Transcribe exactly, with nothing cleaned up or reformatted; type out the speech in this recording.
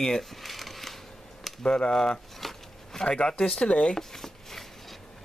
It. But uh, I got this today.